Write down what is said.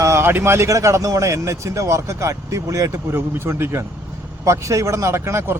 അടിമാലിക്കട കടന്നു പോണ NHന്റെ വർക്കൊക്കെ അടിപൊളിയായിട്ട് പുരോഗമിച്ചുകൊണ്ടിരിക്കുകയാണ്. പക്ഷേ ഇവിടെ നടക്കണ കുറച്ച്